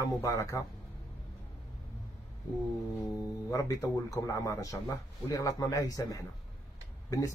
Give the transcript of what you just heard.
مباركة وربي يطول لكم الأعمار إن شاء الله، واللي غلطنا معاه يسامحنا. بالنسبة.